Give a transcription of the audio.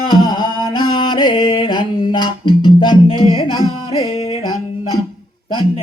நானே நன்னா தன்னே நானே நன்னா தன்னே.